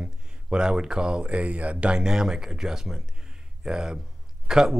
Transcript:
What I would call a dynamic adjustment. Cut.